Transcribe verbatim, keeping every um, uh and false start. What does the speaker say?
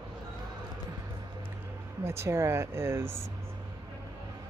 Matera is